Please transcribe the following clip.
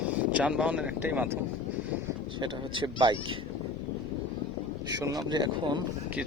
যানবাহনের একটাই মাধ্যম, সেটা হচ্ছে বাইক। শুনলাম যে এখন।